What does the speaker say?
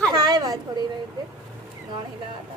खाए बा थोड़ी रह के गाड़ी लगा।